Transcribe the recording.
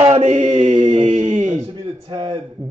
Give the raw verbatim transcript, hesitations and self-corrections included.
That should be the ten.